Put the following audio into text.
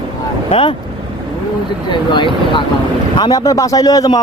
হ্যাঁ, আমি আপনার বাসায় লয়ে যাবো।